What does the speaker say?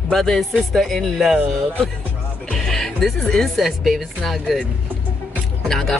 Brother and sister in love. This is incest, babe. It's not good. Now I got